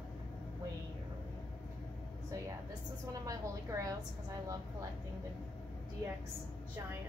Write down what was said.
Way early. So yeah, this is one of my holy grails because I love collecting the DX Giant.